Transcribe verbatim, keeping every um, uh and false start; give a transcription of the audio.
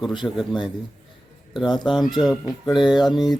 करू शकत नाही ती. तर आता आमच्याकडे आम्ही.